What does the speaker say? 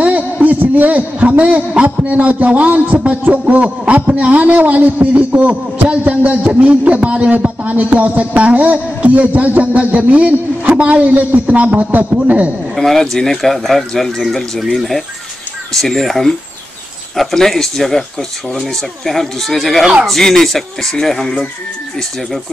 है। इसलिए हमें अपने नौजवान बच्चों को, अपने आने वाली पीढ़ी को जल जंगल जमीन के बारे में बताने की आवश्यकता है कि ये जल जंगल जमीन हमारे लिए कितना महत्वपूर्ण है। हमारा जीने का आधार जल जंगल जमीन है, इसलिए हम अपने इस जगह को छोड़ नहीं सकते हैं, दूसरे जगह हम जी नहीं सकते, इसलिए हम लोग इस जगह को।